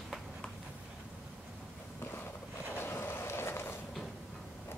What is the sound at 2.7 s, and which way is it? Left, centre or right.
Vehicle, left.